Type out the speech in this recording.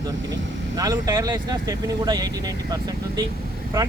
దొరికినాయి. నాలుగు టైర్లు వేసిన స్టెప్ని కూడా 80-90% ఉంది. ఫ్రంట్.